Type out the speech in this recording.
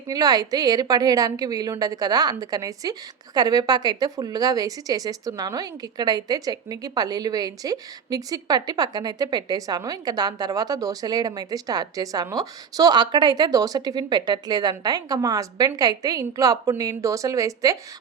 చట్నీలో అయితే ఏరి పడేయడానికి వీలుండదు కదా! అందుకనేసి కరివేపాకు అయితే ఫుల్గా వేసి చేసేస్తున్నాను. ఇంక ఇక్కడైతే చట్నీకి పల్లీలు వేయించి మిక్సీకి పట్టి పక్కనైతే పెట్టేశాను. ఇంకా దాని తర్వాత దోశలేయడం అయితే స్టార్ట్ చేశాను. సో, అక్కడైతే దోస టిఫిన్ పెట్టట్లేదంట. ఇంకా మా హస్బెండ్కి అయితే ఇంట్లో అప్పుడు నేను దోసలు వేస్తే